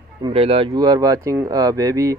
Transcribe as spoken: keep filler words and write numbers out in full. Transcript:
umbrella. You are watching a baby.